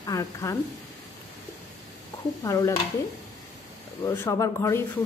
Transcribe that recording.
আর খান, খুব ভালো লাগবে। সবার ঘরেই ফ্রুট।